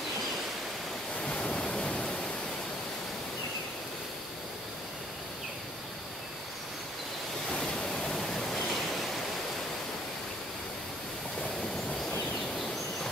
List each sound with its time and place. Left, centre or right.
1.2 s waves: left
7.5 s waterfall: centre
8.7 s waves: centre
12.5 s a sound: centre